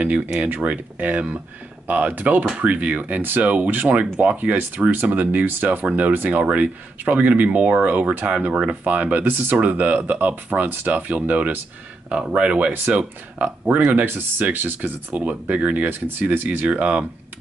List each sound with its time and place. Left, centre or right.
0.4 s speech: right
16.4 s speech: right